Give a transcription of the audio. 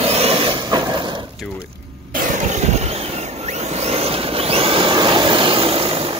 Do it.